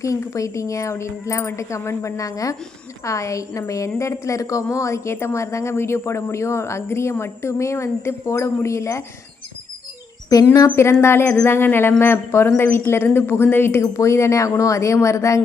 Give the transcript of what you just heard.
குக்கிங்க்கு போயிட்டீங்க அப்படின்ட்டுலாம் வந்துட்டு கமெண்ட் பண்ணாங்க. நம்ம எந்த இடத்துல இருக்கோமோ அதுக்கேற்ற மாதிரி தாங்க வீடியோ போட முடியும். அக்ரியை மட்டுமே வந்துட்டு போட முடியல. பெண்ணாக பிறந்தாலே அதுதாங்க நிலமை. பிறந்த வீட்டிலேருந்து புகுந்த வீட்டுக்கு போய் தானே ஆகணும். அதே மாதிரி தாங்க.